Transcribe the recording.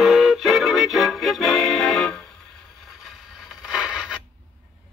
Chicory chick, it's me.